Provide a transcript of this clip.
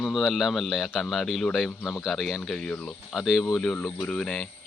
തോന്നുന്നതെല്ലാമല്ലേ ആ കണ്ണാടിയിലൂടെയും നമുക്കറിയാൻ കഴിയുള്ളൂ. അതേപോലെയുള്ളൂ ഗുരുവിനെ.